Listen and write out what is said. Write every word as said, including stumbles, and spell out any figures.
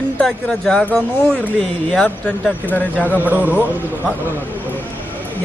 Tent ಹಾಕಿರೋ ಜಾಗನೂ ಇರಲಿ, ಯಾರು ಟೆಂಟ್ ಹಾಕಿದ್ದಾರೆ ಜಾಗ ಬಡವರು.